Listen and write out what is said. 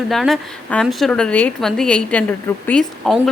ஹாம்ஸ்டரோட rate வந்து 800 rupees. அவங்க.